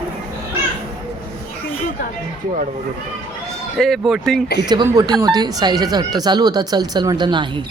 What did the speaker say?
ए boating. इथे पण boating होती. साईशाचा हट्ट चालू होता, चल चल म्हटलं नाही.